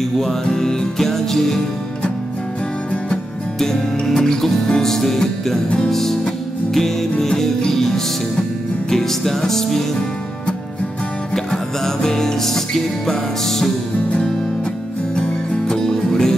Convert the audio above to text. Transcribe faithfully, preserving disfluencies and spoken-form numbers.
Igual que ayer, tengo ojos detrás que me dicen que estás bien cada vez que paso por.